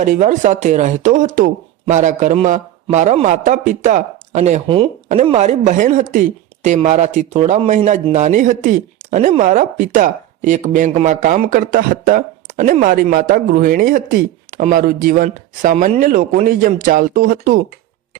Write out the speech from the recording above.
પરિવાર સાથે રહેતો હતો. મારા ઘરમાં મારા માતા પિતા અને હું અને મારી બહેન હતી. તે મારાથી થોડા મહિના જ નાની હતી અને મારા પિતા એક બેંકમાં કામ કરતા હતા અને મારી માતા ગૃહિણી હતી. અમારું જીવન સામાન્ય લોકોની જેમ ચાલતું હતું.